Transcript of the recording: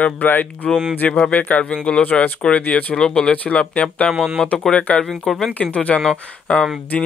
Bride groom যেভাবে কার্ভিংগুলো choice করে দিয়েছিল, বলেছিল আপনি আপনার মন মতো করে কার্ভিং করবেন, কিন্তু যেন জিনিস।